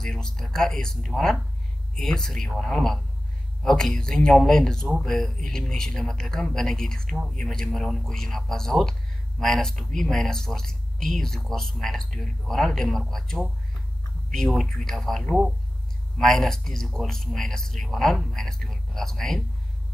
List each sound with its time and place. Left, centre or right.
0.0 s speech: centre